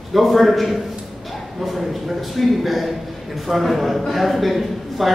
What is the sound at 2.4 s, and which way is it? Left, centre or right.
A man's voice, centre.